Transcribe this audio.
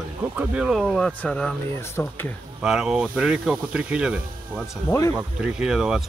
Koliko je bilo ovaca ranije, stoke? Pa otprilike oko 3000 ovaca. Molim? Oko 3000 ovaca.